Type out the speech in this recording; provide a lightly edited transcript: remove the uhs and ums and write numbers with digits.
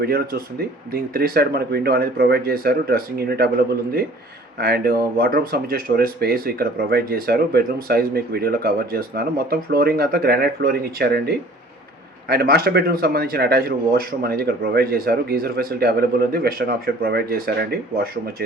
వీడియోలో చూస్తుంది. దీనికి త్రీ సైడ్ మనకు విండో అనేది ప్రొవైడ్ చేశారు. Dressing unit available ఉంది. అండ్ వార్డ్రోబ్ సంబంధించిన స్టోరేజ్ స్పేస్ ఇక్కడ ప్రొవైడ్ చేశారు. బెడ్రూమ్ సైజ్ మీకు వీడియోలో కవర్ చేస్తున్నాను. మొత్తం ఫ్లోరింగ్ అంతా గ్రానైట్ ఫ్లోరింగ్ ఇచ్చారండి. And master bedroom సంబంధించిన అటాచ్డ్ వాష్రూమ్ అనేది ఇక్కడ ప్రొవైడ్ చేశారు. Geyser facility available ఉంది. Western option provide చేశారండి వాష్రూమ్ వచ్చేసి.